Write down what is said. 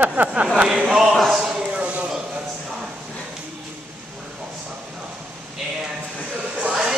Oh, that's not. He, what called suck it up. And.